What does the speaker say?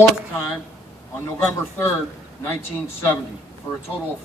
Fourth time on November 3rd, 1970, for a total of